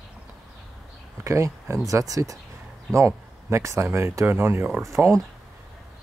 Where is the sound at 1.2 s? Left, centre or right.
Right.